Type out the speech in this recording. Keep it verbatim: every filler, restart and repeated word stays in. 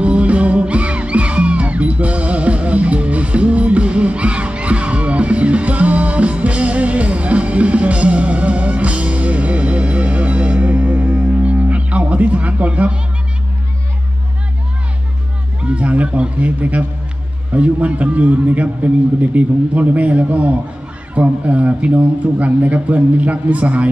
You. Happy birthday to you. Happy birthday, Happy birthday. เอาอธิษฐานก่อนครับ อธิษฐานและเป่าเค้กนะครับ อายุมั่นขวัญยืนนะครับ เป็นเด็กดีของพ่อและแม่แล้วก็ความพี่น้องทุกกันนะครับ เพื่อนมิตรรักมิตรสหาย